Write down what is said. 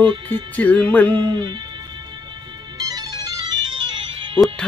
की चिलमन उठा।